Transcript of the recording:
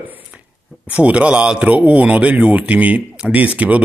Fu tra l'altro uno degli ultimi dischi prodotti.